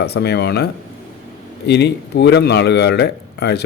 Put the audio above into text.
സമയമാണ്. ഇനി പൂരം നാളുകാരുടെ ആഴ്ച.